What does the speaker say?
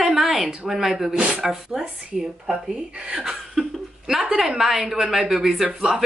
I mind when my boobies are, bless you, puppy. Not that I mind when my boobies are flopping.